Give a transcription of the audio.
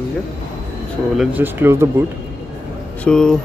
So let's just close the boot. So